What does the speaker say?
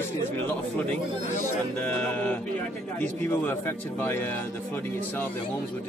There's been a lot of flooding, and these people were affected by the flooding itself. Their homes were